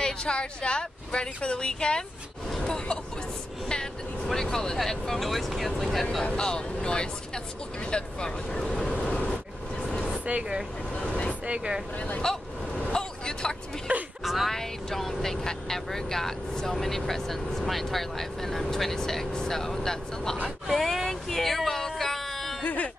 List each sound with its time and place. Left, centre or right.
0.0 s speech: left
2.5 s vehicle: centre
4.3 s speech: centre
6.2 s speech: left
10.3 s speech: right
10.9 s vehicle: left
11.4 s speech: right
12.2 s vehicle: centre
13.9 s vehicle: right
14.2 s speech: centre
14.5 s speech: centre
20.6 s a sound: centre
22.6 s a sound: left